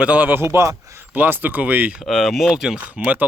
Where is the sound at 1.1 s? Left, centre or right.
Right.